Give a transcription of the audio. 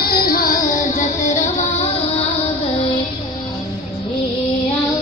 हाजत रवा गए।